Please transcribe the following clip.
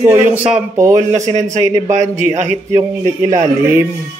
Ko yung sample na sinensay ni Banji, ahit yung ilalim.